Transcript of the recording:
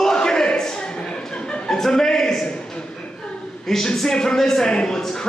Look at it! It's amazing. You should see it from this angle. It's